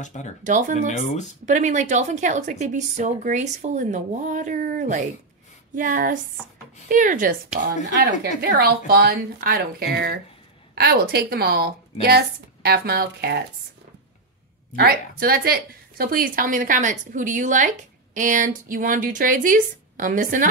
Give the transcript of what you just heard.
Much better. Dolphin looks, nose. But I mean, like, dolphin cat looks like they'd be so graceful in the water. Like, yes. They're just fun. I don't care. They're all fun. I don't care. I will take them all. Nice. Yes, Aphmau cats. All right, so that's it. So please tell me in the comments, who do you like? And you want to do tradesies? I'm missing out.